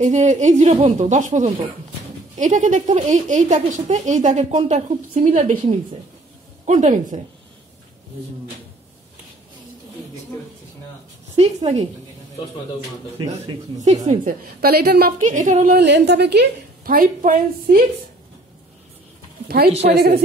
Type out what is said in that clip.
এই যে এই 0 পর্যন্ত, 10 পর্যন্ত, এটাকে দেখতে হবে এই দাগের সাথে এই দাগের কোনটা খুব সিমিলার বেশি মিলছে, কোনটা মিলছে? 6 নাকি? 6 মিলছে। তাহলে এটার মাপ কি? এটার হলো লেন্থ হবে কি 5.6, 5 পয়েন্ট এখানে।